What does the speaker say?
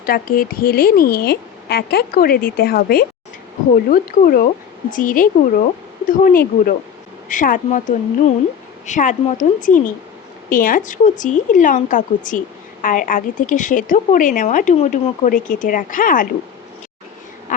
টাকে ঢেলে নিয়ে এক এক করে দিতে হবে হলুদ গুঁড়ো, জিরে গুঁড়ো, ধনে গুঁড়ো, স্বাদ মতন নুন, স্বাদ মতন চিনি, পেঁয়াজ কুচি, লঙ্কা কুচি আর আগে থেকে সেদ্ধ করে নেওয়া ডুমো ডুমো করে কেটে রাখা আলু।